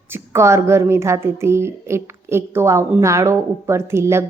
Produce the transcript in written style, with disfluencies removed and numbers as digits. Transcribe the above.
ચિક્કાર ગરમી થતી હતી. એક તો આ ઉનાળો, ઉપરથી લગ્ન.